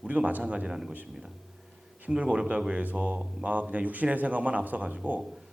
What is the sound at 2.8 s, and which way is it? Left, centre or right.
A man's voice, right.